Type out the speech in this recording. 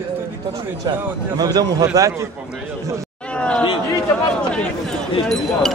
Ми будемо у газеті.